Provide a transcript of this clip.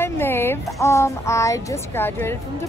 I'm Maeve. I just graduated from